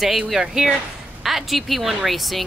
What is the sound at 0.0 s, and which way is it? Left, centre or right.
Speech, centre.